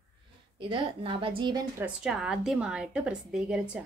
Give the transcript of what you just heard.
ഇത് നവജീവൻ ട്രസ്റ്റ് ആദ്യമായിട്ട് പ്രസിദ്ധീകരിച്ച.